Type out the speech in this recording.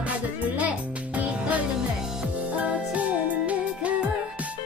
가져줄래? 이 떨림을. 어제는 내가.